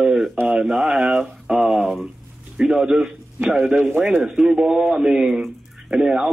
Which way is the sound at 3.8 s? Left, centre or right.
Right.